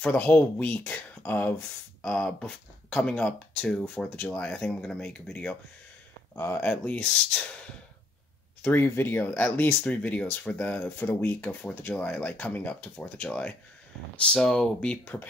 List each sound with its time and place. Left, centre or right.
0.0 s speech: left
2.0 s a sound: centre
2.4 s speech: centre
6.3 s speech: left
6.6 s speech: left
8.6 s speech: left
14.1 s speech: centre